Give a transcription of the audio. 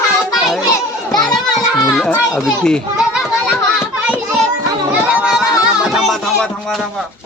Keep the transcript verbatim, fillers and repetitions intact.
मुलं अगदी. थांबा थांबा थांबा थांबा.